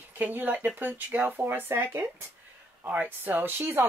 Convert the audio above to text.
Can you let the pooch go for a second? All right, so she's on.